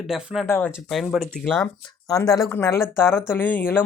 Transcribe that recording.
டெஃபினட்டாக வச்சு பயன்படுத்திக்கலாம். அந்த அளவுக்கு நல்ல தரத்துலையும் இளம்.